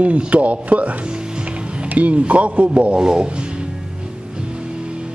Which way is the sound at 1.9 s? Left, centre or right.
Right.